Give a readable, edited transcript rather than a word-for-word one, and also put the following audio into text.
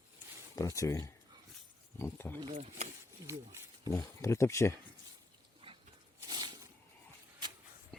Працює. Отак. Да. Притопчи.